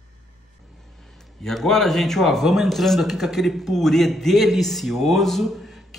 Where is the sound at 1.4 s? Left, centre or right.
Centre.